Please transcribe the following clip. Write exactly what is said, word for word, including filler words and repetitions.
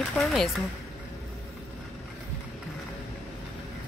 Pôr mesmo.